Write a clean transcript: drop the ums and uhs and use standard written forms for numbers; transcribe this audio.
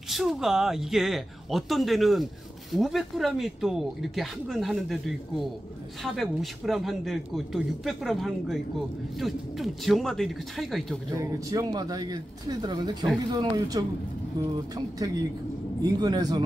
후추가 이게 어떤 데는 500g이 또 이렇게 한 근 하는 데도 있고 450g 하는 데 있고 또 600g 하는 거 있고 또 좀 지역마다 이렇게 차이가 있죠, 그죠? 네, 이게 지역마다 이게 틀리더라고요. 근데 경기도는 이쪽 그 평택 인근에서는.